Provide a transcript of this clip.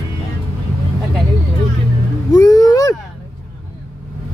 Woo!